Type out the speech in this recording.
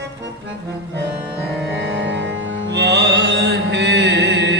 Wahe.